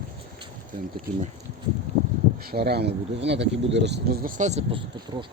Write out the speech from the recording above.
Там такими шарами буде. Вона так і буде розростатися, просто потрошку.